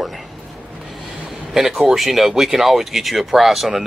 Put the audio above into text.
And of course, you know, we can always get you a price on a